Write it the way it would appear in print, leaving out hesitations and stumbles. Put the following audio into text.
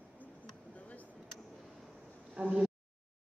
Удовольствие.